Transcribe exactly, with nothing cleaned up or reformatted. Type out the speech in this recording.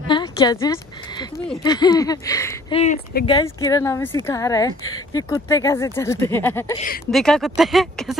क्या चीज? गाइस किरण हमें सिखा रहा है कि कुत्ते कैसे चलते हैं। देखा कुत्ते कैसे।